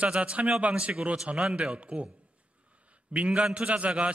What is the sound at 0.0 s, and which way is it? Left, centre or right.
A man's voice, right.